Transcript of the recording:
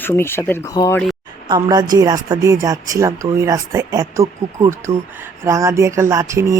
সমীক্ষাদের ঘরে। আমরা যে রাস্তা দিয়ে যাচ্ছিলাম, তো ওই রাস্তায় এত কুকুর, তো রাঙা দিয়ে একটা লাঠি নিয়ে।